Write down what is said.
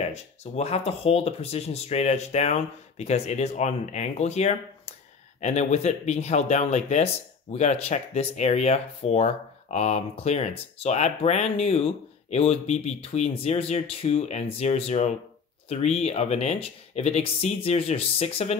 Edge. So we'll have to hold the Precision StraitEdge down because it is on an angle here. And then with it being held down like this, we gotta check this area for clearance. So at brand new, it would be between 0.02 and 0.03 of an inch. If it exceeds 0.06 of an